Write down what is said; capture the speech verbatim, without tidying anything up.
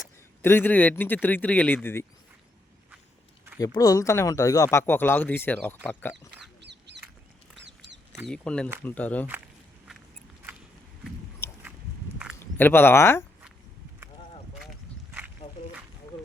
తిరిగి తిరిగి ఎటు నుంచి తిరిగి తిరిగి వెళ్ళిద్ది ఇది. ఎప్పుడు వదులుతూనే ఉంటుంది. ఇగో ఆ పక్క ఒక లాగు తీశారు, ఒక పక్క తీయకుండా ఎందుకుంటారు? వెళ్ళిపోదామా?